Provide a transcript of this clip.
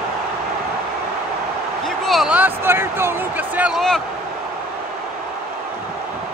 Que golaço do Ayrton Lucas, cê é louco!